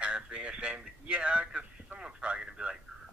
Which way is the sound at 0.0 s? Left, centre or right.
Centre.